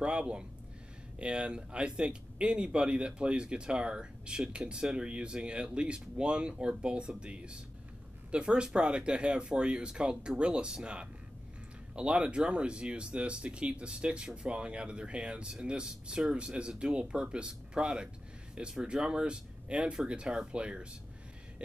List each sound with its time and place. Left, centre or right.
0.0 s speech: right